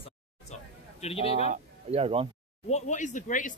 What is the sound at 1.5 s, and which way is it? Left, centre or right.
Speech, right.